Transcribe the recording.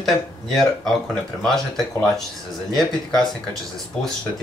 Jer ako ne premažete, kolač će se zalijepiti, kasnije kad će se spuštati.